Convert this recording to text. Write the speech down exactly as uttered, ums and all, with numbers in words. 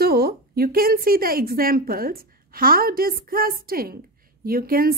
So you can see the examples. How disgusting. You can